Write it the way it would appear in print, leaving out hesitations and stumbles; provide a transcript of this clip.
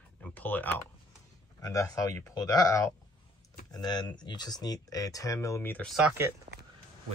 and pull it out. And that's how you pull that out. And then you just need a 10 millimeter socket.